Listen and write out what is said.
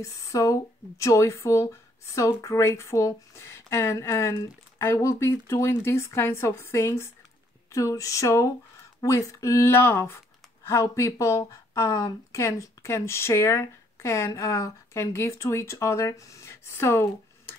So joyful, so grateful, and I will be doing these kinds of things to show with love how people can share, can give to each other. So.